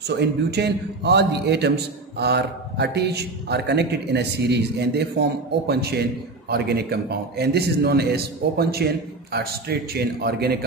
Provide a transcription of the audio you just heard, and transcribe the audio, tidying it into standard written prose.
So in butane, all the atoms are attached, are connected in a series, and they form open chain organic compound, and this is known as open chain or straight chain organic.